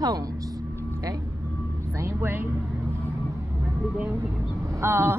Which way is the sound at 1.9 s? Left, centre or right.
Right.